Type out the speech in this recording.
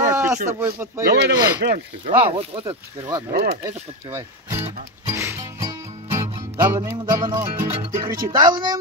С тобой подпоем. Давай, давай, дальше. Давай. А, вот это теперь, ладно, давай. Это подпевай. Давным-давно. Ты кричи, давным.